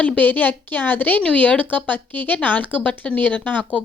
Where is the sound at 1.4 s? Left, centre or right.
Left.